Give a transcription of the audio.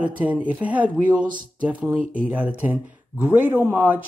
Out of 10. If it had wheels, definitely 8 out of 10. Great homage.